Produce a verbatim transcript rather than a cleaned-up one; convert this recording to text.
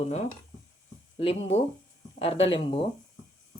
ಲಿಂಬು ಅರ್ಧ ಲಿಂಬು.